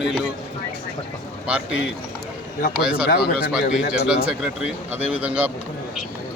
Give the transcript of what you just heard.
Party YSR Congress party general secretary, అదేవిధంగా.